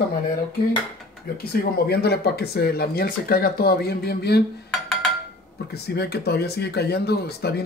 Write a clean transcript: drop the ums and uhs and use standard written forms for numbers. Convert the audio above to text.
Manera, ok. Yo aquí sigo moviéndole para que la miel se caiga toda bien, bien, bien. Porque si ve que todavía sigue cayendo, está bien.